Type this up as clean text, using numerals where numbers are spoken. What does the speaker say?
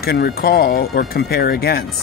Can recall or compare against.